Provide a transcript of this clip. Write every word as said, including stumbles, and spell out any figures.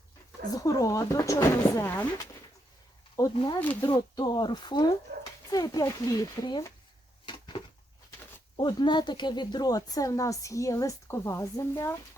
З городу чорнозем, одне відро торфу, це п'ять літрів. Одне таке відро — це в нас є листкова земля.